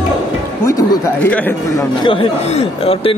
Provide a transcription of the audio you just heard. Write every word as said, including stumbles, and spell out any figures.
হুই তো কোথায়?